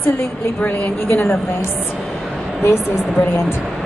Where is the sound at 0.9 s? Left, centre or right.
Left.